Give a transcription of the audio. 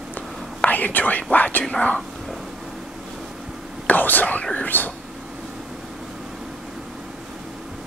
I enjoyed watching uh, Ghost Hunters.